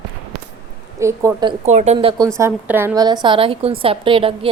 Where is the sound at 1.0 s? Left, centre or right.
Centre.